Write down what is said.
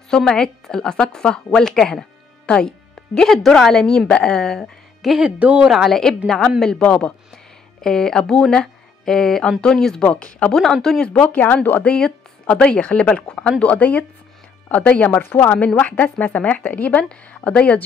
سمعة الأساقفة والكهنة. طيب جه الدور على مين بقى؟ جه الدور على ابن عم البابا، أبونا أنطونيوس باكي. أبونا أنطونيوس باكي عنده قضية خلي بالكم، عنده قضية مرفوعة من واحدة اسمها سماح تقريبا. قضية.